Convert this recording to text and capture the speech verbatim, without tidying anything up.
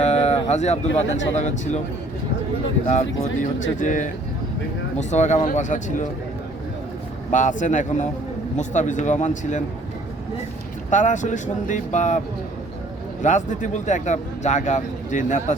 হাজী আব্দুল বাতেন সদাগর ছিল, তারপর দিয়ে হচ্ছে যে মোস্তফা কামাল বাসা ছিল বা আছেন এখনও, মোস্তাফিজুর রহমান ছিলেন। তারা আসলে সন্দ্বীপ বা রাজনীতি বলতে একটা জায়গা যে নেতা।